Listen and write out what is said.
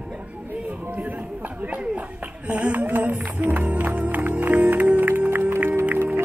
Have I found you?